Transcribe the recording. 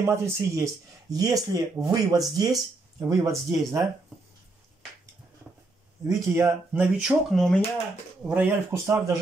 Матрицы есть. Если вывод здесь, да, видите, я новичок, но у меня в рояль в кустах даже.